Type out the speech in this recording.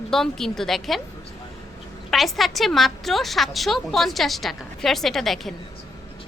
একদম কিন্তু দেখেন, প্রাইস থাকছে মাত্র 750 টাকা। ফিয়ার্স, এটা দেখেন।